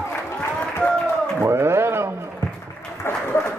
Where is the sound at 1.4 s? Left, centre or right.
Right.